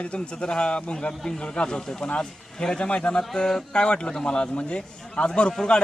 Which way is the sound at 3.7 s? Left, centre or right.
Left.